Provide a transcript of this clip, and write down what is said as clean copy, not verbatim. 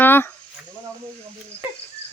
ആ.